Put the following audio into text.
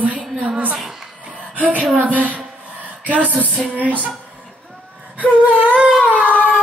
Right now, okay, well, the gospel singers.